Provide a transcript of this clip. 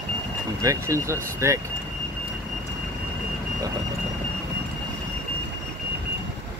Convictions that stick.